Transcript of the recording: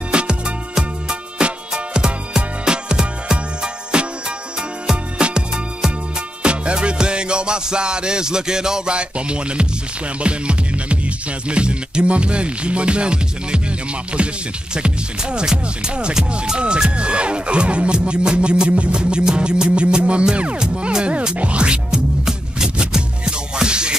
Everything on my side is looking alright. I'm on a mission, scrambling my enemies' transmission. You my man, you my man. A nigga in my position. Technician, technician, technician, technician. You my man, my man. You know my shit.